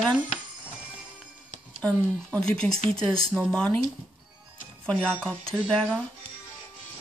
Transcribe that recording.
Und Lieblingslied ist No Money von Jakob Tillberger.